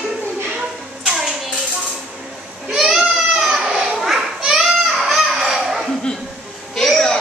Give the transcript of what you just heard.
Sorry, Nate. Gabriel.